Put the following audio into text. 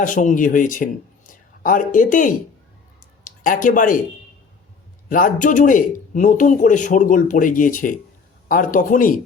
সঙ্গী হয়েছেন। আর এতেই একেবারে রাজ্য জুড়ে নতুন করে শোরগোল পড়ে গিয়েছে। আর তখনই।